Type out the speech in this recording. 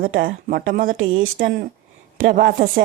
మొట్టమొదటి ఈస్టర్న్ ప్రభాత.